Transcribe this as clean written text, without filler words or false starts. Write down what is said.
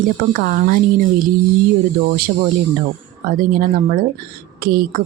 നൂലപ്പം കാണാനിങ്ങനെ വലിയൊരു ദോശ പോലെ ഉണ്ടാവും. അതിങ്ങനെ നമ്മൾ കേക്ക്.